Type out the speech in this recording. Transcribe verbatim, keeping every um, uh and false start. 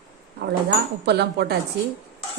அவ்வளோதான், உப்பெல்லாம் போட்டாச்சு.